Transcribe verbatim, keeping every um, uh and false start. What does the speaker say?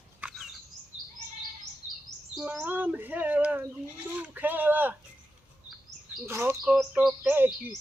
নাম সেৱা গুৰু সেৱা ভকতকে।